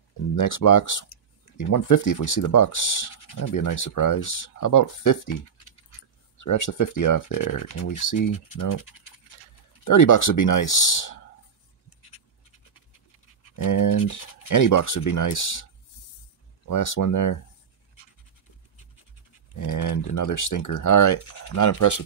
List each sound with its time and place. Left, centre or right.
0.4 s speech: left
6.3 s speech: left
9.8 s speech: left
13.6 s speech: left
16.6 s speech: left
19.5 s speech: left